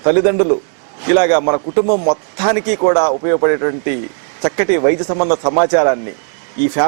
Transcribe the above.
తల్లిదండ్రులు, ఇలాగా మన కుటుంబం మొత్తానికి కూడా ఉపయోగపడేటువంటి చక్కటి వైద్య సంబంధ సమాచారాన్ని ఈ.